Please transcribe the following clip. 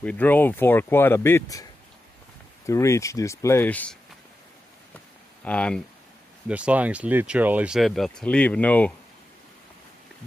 We drove for quite a bit to reach this place, and the signs literally said that leave no